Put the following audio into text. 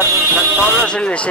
San Tolos.